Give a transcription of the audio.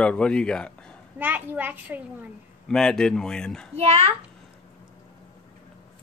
What do you got? Matt, you actually won. Matt didn't win. Yeah?